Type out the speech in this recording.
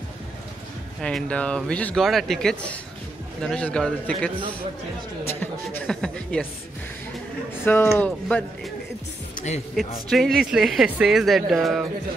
And we just got our tickets. Dhanush has got the tickets. Yes. So, but it strangely says that.